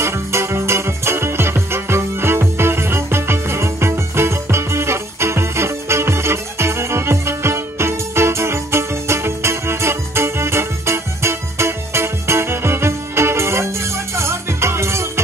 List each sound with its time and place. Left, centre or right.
0.0 s music: right